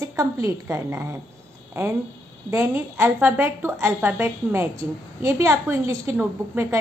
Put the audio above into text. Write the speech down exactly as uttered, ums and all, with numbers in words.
Complete करना है। And then is alphabet to alphabet matching, ये भी आपको इंग्लिश की नोटबुक में करना।